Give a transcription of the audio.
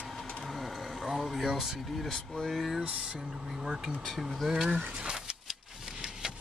And all the LCD displays seem to be working too there.